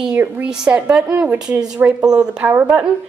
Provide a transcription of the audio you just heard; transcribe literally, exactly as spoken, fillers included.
The reset button, which is right below the power button.